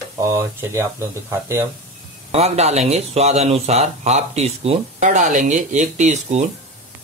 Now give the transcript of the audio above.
और चलिए आप लोग दिखाते हैं। अब नमक डालेंगे स्वाद अनुसार हाफ टी स्पून, डालेंगे 1 टीस्पून।